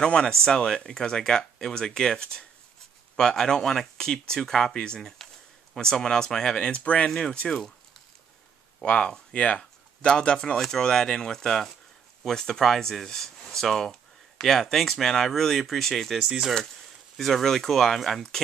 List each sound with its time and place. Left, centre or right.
0.0 s speech: centre
7.1 s speech: centre
8.8 s speech: centre
16.2 s speech: centre
17.2 s speech: centre